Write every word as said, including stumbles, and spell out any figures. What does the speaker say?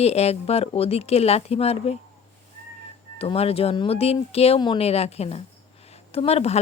একবার ওদিকে লাথি মারবে। তোমার জন্মদিন কেউ মনে রাখে না, তোমার ভালো।